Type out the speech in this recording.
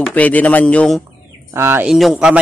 Pwede naman yung inyong kamay.